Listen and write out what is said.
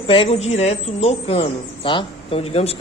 Pegam direto no cano, tá? Então digamos que